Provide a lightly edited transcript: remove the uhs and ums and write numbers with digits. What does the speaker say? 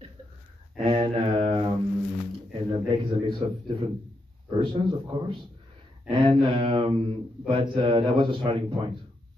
And Blake is a mix of different persons, of course. And but that was a starting point.